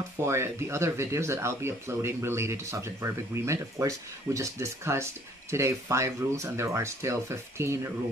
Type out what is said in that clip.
For the other videos that I'll be uploading related to subject-verb agreement. Of course, we just discussed today 5 rules and there are still 15 rules.